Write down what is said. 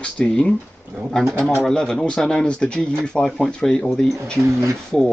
16 and MR11, also known as the GU 5.3 or the GU4.